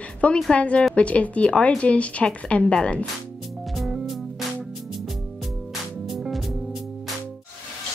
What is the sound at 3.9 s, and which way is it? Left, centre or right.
Music, centre.